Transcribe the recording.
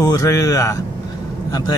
เรือ อำเภอ